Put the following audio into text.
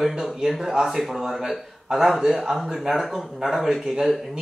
வேண்டும் என்று ஆசைப்படுவார்கள். அதாவது அங்கு நடக்கும் நடவடிக்கைகள்.